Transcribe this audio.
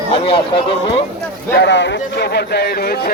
আমি আশা করব যারা উচ্চ পর্যায়ে রয়েছে।